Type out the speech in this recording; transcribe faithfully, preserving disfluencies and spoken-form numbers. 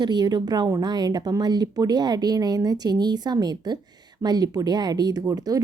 ചെറിയൊരു ബ്രൗൺ ആയതുകൊണ്ട് അപ്പം മല്ലിപ്പൊടി ആഡ് ചെയ്യണേന്ന് വെച്ച് കഴിഞ്ഞാൽ ഈ സമയത്ത് മല്ലിപ്പൊടി ആഡ് ചെയ്ത് കൊടുത്തു.